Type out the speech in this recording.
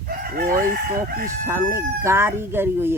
ওই চৌকির সামনে গাড়ি গাড়ি হয়ে।